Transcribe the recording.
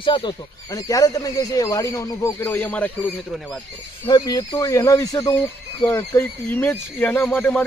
વેચાતો હતો અને ત્યારે તમે જે છે એ વાડીનો અનુભવ કર્યો, એ અમારા ખેડૂત મિત્રોને વાત કરો. સાહેબ, એ તો એના વિશે તો હું કંઈક ઇમેજ એના માટે મારે.